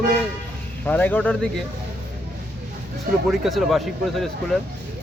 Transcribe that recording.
11:30টার দিকে স্কুলে পরীক্ষা ছিল, বার্ষিক পরীক্ষা ছিল স্কুলের।